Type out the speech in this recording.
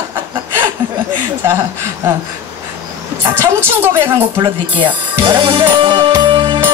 자, 청춘 고백 한 곡 불러드릴게요. 여러분들.